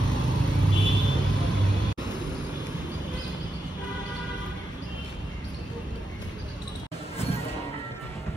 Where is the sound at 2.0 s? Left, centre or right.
Centre.